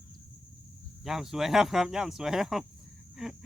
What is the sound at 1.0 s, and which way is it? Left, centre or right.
Speech, centre.